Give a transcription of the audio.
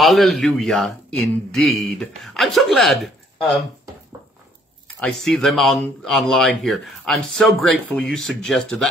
Hallelujah, indeed. I'm so glad I see them online here. I'm so grateful you suggested that.